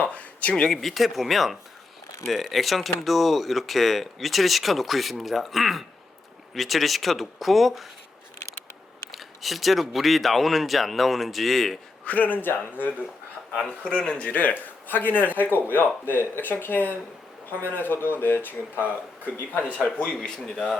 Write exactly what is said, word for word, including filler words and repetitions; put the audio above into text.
지금 여기 밑에 보면 네, 액션 캠도 이렇게 위치를 시켜 놓고 있습니다. 위치를 시켜 놓고 실제로 물이 나오는지 안 나오는지, 흐르는지 안, 흐르, 안 흐르는지를 확인을 할 거고요. 네, 액션 캠 화면에서도 네, 지금 다 그 밑판이 잘 보이고 있습니다.